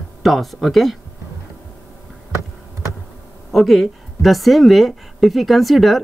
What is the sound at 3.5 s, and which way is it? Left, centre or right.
Speech, centre.